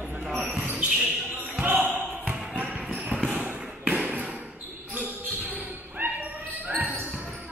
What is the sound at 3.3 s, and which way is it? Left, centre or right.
Bouncing, right.